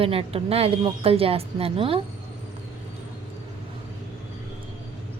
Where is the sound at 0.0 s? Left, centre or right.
Right.